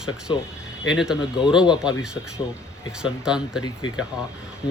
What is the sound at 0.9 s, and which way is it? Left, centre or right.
Speech, centre.